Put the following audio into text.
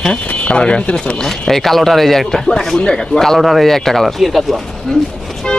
Colour. এই কালোটার এই যে একটা, কালোটার এই যে একটা কালার।